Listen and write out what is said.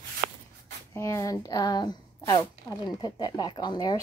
And, oh, I didn't put that back on there.